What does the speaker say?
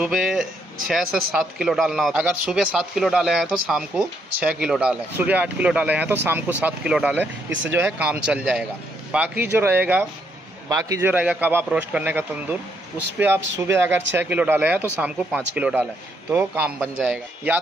सुबह 6 से 7 किलो डालना होता है। अगर सुबह 7 किलो डाले हैं तो शाम को 6 किलो डालें, सुबह 8 किलो डाले हैं तो शाम को 7 किलो डालें, इससे जो है काम चल जाएगा। बाकी जो रहेगा कबाब रोस्ट करने का तंदूर, उस पर आप सुबह अगर 6 किलो डाले हैं तो शाम को 5 किलो डालें तो काम बन जाएगा। या।